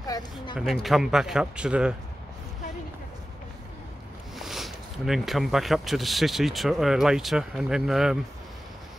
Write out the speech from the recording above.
And then come back up to the city later, and then.